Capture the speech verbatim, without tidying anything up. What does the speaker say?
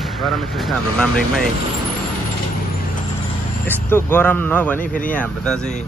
गरम यस्तो छ हाम्रो मामरिङमा। यस्तो गरम नभनी फेरि यहाँ हाम्रो दाजु।